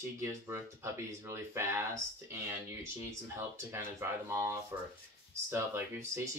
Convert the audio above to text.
She gives birth to puppies really fast, and she needs some help to kind of dry them off or stuff. Like, say she